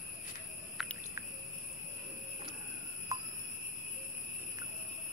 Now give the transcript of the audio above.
(no speech)